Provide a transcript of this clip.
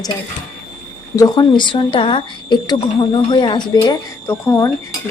যায়। যখন মিশ্রণটা একটু ঘন হয়ে আসবে তখন।